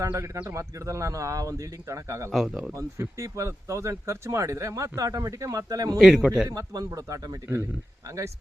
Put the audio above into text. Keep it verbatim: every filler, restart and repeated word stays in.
ತಗೊಂಡೋಗಿ ಇಟ್ಕೊಂಡ್ರೆ ಮತ್ತೆ ಗಿಡದಲ್ಲಿ ನಾನು ಆ ಒಂದು ಈಲ್ಡಿಂಗ್ ತಗೊಳಕ್ಕಾಗಲ್ಲ. ಹೌದೌದು ಒಂದು fifty per thousand ಖರ್ಚು ಮಾಡಿದ್ರೆ ಮತ್ತೆ ಆಟೋಮೆಟಿಕ್ ಮತ್ತೆ ಹಿಡ್ಕೊಟ್ಟೆ. ಮತ್ತೆ ಬಂದ್ಬಿಡುತ್ತೆ ಆಟೋಮೆಟಿಕಲಿ. ಹಂಗಾಗಿ.